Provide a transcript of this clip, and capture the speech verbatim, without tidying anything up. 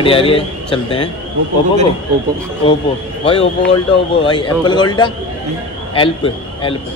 आ रही है, चलते हैं। ओप्पो को ओप्पो ओप्पो भाई, ओप्पो का उल्टा ओप्पो भाई, एप्पल का उल्टा एल्प एल्प।